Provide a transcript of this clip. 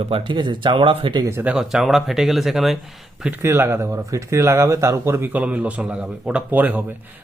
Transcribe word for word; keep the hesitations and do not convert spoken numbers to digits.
ব্যাপার, ঠিক আছে? চামড়া ফেটে গেছে, দেখো চামড়া ফেটে গেলে সেখানে ফিটকিরি লাগাতে পারো, ফিটকিরি লাগাবে, তার উপরে বিকলমিল লোশন লাগাবে, ওটা পরে হবে।